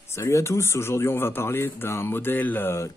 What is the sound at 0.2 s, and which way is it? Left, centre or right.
Speech, left.